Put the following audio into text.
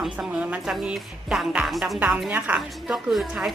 ำเสมอ มันจะมีด่างๆดำๆเนี่ยค่ะ ก็คือใช้